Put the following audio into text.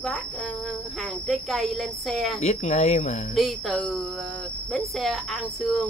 Vác hàng trái cây lên xe. Biết ngay mà. Đi từ bến xe An Sương.